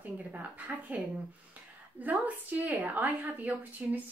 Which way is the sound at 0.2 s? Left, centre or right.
Right.